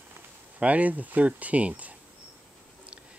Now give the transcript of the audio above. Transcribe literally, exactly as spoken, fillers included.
Friday the thirteenth.